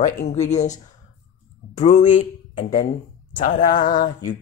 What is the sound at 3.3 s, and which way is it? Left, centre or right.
Speech, left.